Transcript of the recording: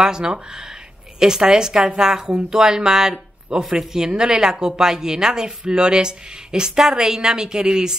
¿No? Está descalza junto al mar, ofreciéndole la copa llena de flores. Esta reina, mi queridísima.